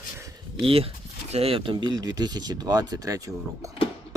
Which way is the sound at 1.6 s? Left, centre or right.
Right.